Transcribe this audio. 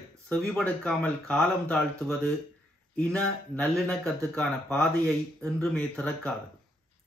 செவிமடுக்காமல் காலம் தாழ்த்துவது இன நல்லிணக்கத்துக்கான பாதையை என்றுமே திறக்காது.